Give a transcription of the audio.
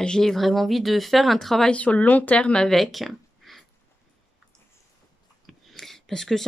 J'ai vraiment envie de faire un travail sur le long terme avec. Parce que c'est